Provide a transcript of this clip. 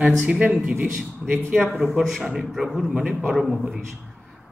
ছিলেন গিরিশ, দেখিয়া প্রভুর সনে প্রভুর মনে পরম হরিষ।